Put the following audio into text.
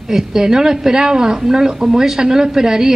No lo esperaba, como ella no lo esperaría.